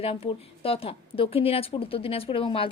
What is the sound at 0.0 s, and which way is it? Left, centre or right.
Speech, centre.